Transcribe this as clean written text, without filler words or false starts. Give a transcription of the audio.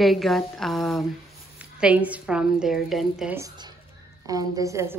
They got things from their dentist, and this is